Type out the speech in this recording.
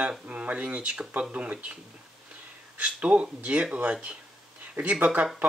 Маленечко подумать, что делать. Либо как по